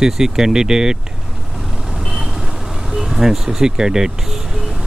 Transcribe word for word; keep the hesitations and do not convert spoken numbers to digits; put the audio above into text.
C C candidate, N C C cadets.